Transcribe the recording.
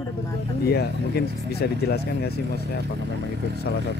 Iya, mungkin bisa dijelaskan nggak sih maksudnya apakah memang itu salah satu